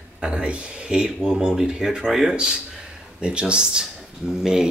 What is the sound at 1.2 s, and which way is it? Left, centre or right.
Speech, centre.